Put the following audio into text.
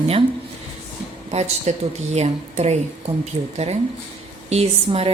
Бачите, тут є три комп'ютери із мережею.